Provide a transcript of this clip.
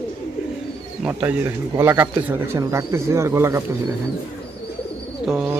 নটটা এই যে দেখেন গলা কাঁপতেছে, দেখছেন ডাকতেছে আর গলা কাঁপতেছে দেখেন। তো।